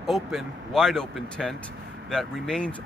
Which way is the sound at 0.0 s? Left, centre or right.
Centre.